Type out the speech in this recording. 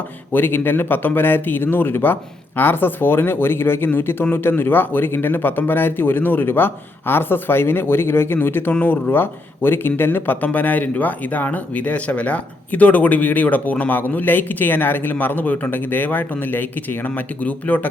ഒരു കിൻഡലിന് 19,200 രൂപ. RSS 4-ന് ഒരു കിലോയ്ക്ക് 191 രൂപ, ഒരു കിൻഡലിന് 19,100 രൂപ. RSS 5-ന് ഒരു കിലോയ്ക്ക് 190 രൂപ, ഒരു കിൻഡലിന് 19,000 രൂപ. ഇതാണ് വിദേശ വില. ഇതോടുകൂടി വീഡിയോ ഇവിടെ പൂർണ്ണമാകുന്നു. ലൈക്ക് ചെയ്യാൻ ആരെങ്കിലും മറന്നുപോയിട്ടുണ്ടെങ്കിൽ ദയവായിട്ടൊന്ന് ലൈക്ക് ചെയ്യണം. മറ്റ് ഗ്രൂപ്പിലോട്ടൊക്കെ.